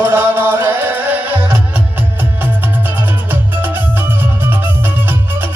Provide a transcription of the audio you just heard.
રે.